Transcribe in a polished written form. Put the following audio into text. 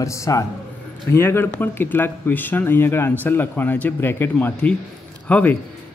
7. અહીંયા આગળ પણ કેટલાક ક્વેશ્ચન અહીંયા આગળ આન્સર લખવાના છે બ્રેકેટમાંથી. હવે.